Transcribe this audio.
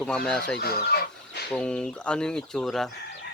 Mamaya sa inyo kung ano yung itsura.